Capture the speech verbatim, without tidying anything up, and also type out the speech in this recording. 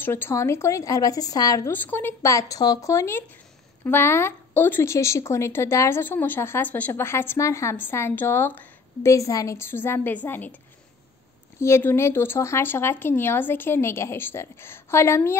رو تا می‌کنید، البته سردوز کنید، بعد تا کنید و اتو کشی کنید تا درزتون مشخص باشه و حتما هم سنجاق بزنید، سوزن بزنید، یه دونه دوتا هر چقدر که نیازه که نگهش داره. حالا.